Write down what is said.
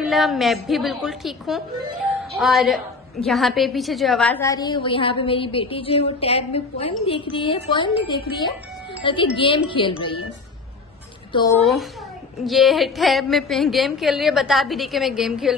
मैं भी बिल्कुल ठीक हूँ। और यहाँ पे पीछे जो आवाज़ आ रही है वो यहाँ पे मेरी बेटी जो है वो टैब में पोएम देख रही है, पोएम नहीं देख रही है बल्कि गेम खेल रही है। तो ये टैब में गेम खेल रही है, बता भी रही कि मैं गेम खेल।